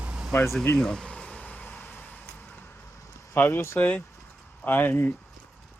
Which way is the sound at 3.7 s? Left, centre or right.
Left.